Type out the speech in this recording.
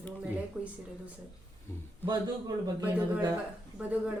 ಮಳೆ ಕುಯ್ಸಿರೋದು ಸರ್. ಬದುಗಳ ಬಗ್ಗೆ ಬದುಗಳ.